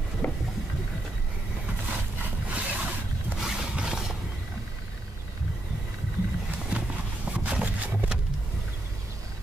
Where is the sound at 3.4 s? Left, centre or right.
Centre.